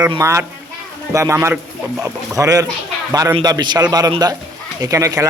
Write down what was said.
মাঠ বা আমার ঘরের বারান্দা, বিশাল বারান্দা, এখানে খেলা।